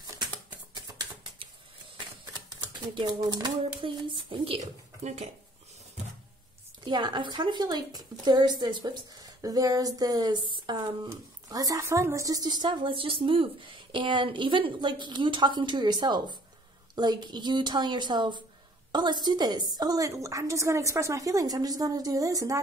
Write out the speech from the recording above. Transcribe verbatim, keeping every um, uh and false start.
Can I get one more, please? Thank you. Okay. Yeah, I kind of feel like there's this, whoops, there's this, um, let's have fun, let's just do stuff, let's just move. And even like you talking to yourself, like you telling yourself, oh, let's do this. Oh, let, I'm just gonna express my feelings. I'm just gonna do this and that.